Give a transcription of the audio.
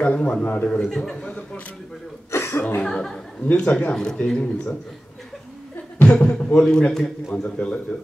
पनि भन्नु आँटेको रहेछ। मिल्छ क्या, हाम्रो केही नै मिल्छ। पोलिमेथिक भन्छ त्यसलाई त्यो।